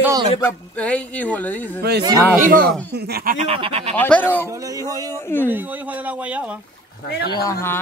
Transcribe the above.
Todo. Ey, hijo, le dice. Pues sí. Ah, hijo. Pero yo le digo hijo de la guayaba. Pero ajá.